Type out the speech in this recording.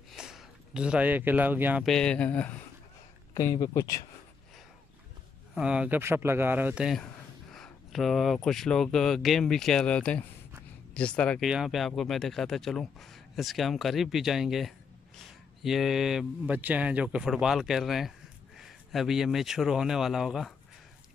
दूसरा ये कि लोग यहाँ पे कहीं पे कुछ गपशप लगा रहे होते हैं और कुछ लोग गेम भी खेल रहे होते हैं। जिस तरह के यहाँ पे आपको मैं दिखाता चलूँ, इसके हम करीब भी जाएंगे। ये बच्चे हैं जो कि फ़ुटबॉल खेल रहे हैं। अभी ये मैच शुरू होने वाला होगा।